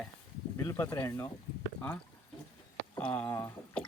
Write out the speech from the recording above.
ಬಿಲ್ಪತ್ರೆ ಹಣ್ಣು.